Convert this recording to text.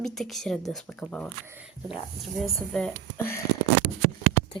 Mi tak średnio smakowała. Dobra, zrobię sobie.